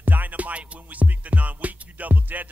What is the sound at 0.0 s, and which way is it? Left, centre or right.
Music, right.